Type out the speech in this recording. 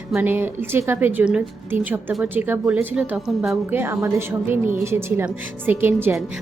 মানে চেক আপের জন্য 3 সপ্তাহ পর চেক আপ বলেছিল, তখন বাবুকে আমাদের সঙ্গে নিয়ে এসেছিলাম 2 জ্যান।